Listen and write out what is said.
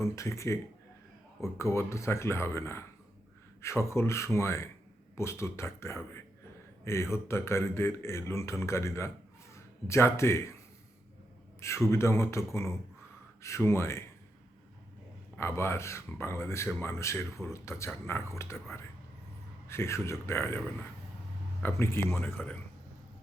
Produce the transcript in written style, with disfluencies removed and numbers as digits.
থেকে ঐক্যবদ্ধ থাকলে হবে না, সকল সময় প্রস্তুত থাকতে হবে। এই হত্যাকারীদের, এই লুণ্ঠনকারীরা যাতে সুবিধা মতো কোনো সময়ে আবার বাংলাদেশের মানুষের উপর অত্যাচার না করতে পারে, সেই সুযোগ দেওয়া যাবে না। আপনি কি মনে করেন?